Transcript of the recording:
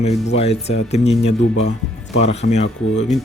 Відбувається темніння дуба в парах аміаку. Він